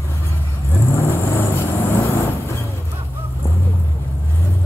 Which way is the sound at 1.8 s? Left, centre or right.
Left.